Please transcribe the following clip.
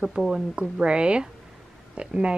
Purple and gray. It may